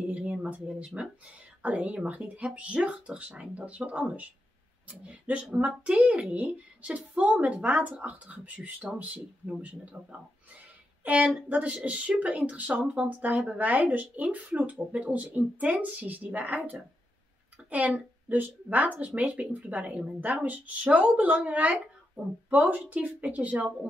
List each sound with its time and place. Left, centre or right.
0.2 s speech: right